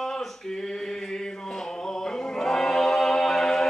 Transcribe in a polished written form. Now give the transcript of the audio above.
Moschino.